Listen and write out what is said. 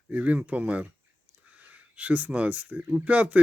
І він помер. 16. У п'ятий